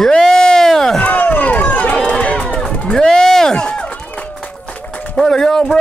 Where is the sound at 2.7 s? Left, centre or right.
Centre.